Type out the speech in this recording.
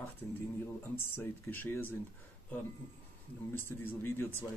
Die in ihrer Amtszeit geschehen sind. Dann müsste dieser Video zwei